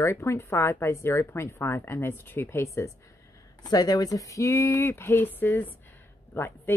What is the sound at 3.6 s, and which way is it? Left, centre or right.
A woman's voice, left.